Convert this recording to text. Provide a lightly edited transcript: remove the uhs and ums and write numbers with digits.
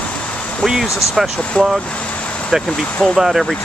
We use a special plug that can be pulled out every